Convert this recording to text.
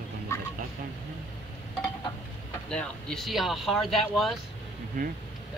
Cuando se atacan. Now, do you see how hard that was? Ujú.